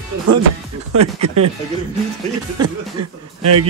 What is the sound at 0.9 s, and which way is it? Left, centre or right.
Speech, right.